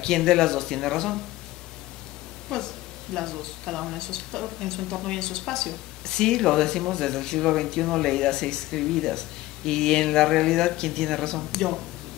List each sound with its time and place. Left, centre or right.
0.0 s a woman's voice: centre
2.5 s a woman's voice: centre